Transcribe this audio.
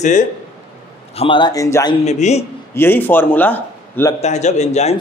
से हमारा एंजाइम में भी यही फॉर्मूला लगता है जब एंजाइम।